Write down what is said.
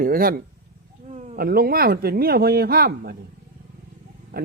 ว่าซั่น อันลงมามันเป็นเมียพ่อใหญ่พามบัดนี้